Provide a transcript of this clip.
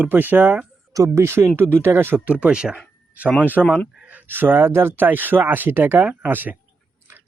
পয়সা, 2400 ইন্টু 2 টাকা 70 পয়সা সমান সমান 6480 টাকা আসে।